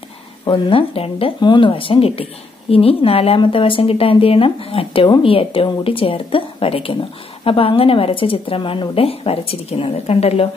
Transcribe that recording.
1, 2, 3 വശം കിട്ടി. ഇനി നാലാമത്തെ വശം കിട്ടാൻ എന്ത് ചെയ്യണം? അറ്റവും ഈ അറ്റവും കൂടി ചേർത്ത് വരയ്ക്കുന്നു. അപ്പൊ അങ്ങനെ വരച്ച ചിത്രമാണ് ഇവിടെ വരച്ചിരിക്കുന്നത്. കണ്ടല്ലോ.